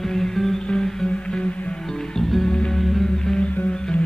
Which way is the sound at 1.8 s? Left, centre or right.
Centre.